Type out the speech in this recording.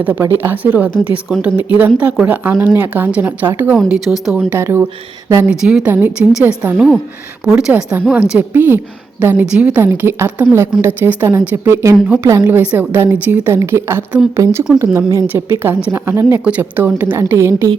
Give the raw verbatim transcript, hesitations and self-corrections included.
మీద పడి ఆశీర్వాదం తీసుకుంటుంది. ఇదంతా కూడా అనన్య, కాంచన చాటుగా ఉండి చూస్తూ ఉంటారు. దాని జీవితాన్ని చించేస్తాను, పొడి చేస్తాను అని చెప్పి, దాని జీవితానికి అర్థం లేకుండా చేస్తానని చెప్పి ఎన్నో ప్లాన్లు వేసావు. దాని జీవితానికి అర్థం పెంచుకుంటుందమ్మి అని చెప్పి కాంచన అనన్యకు చెప్తూ ఉంటుంది. అంటే ఏంటి?